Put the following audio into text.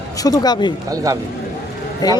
শুধু গাভী? খালি গাভী।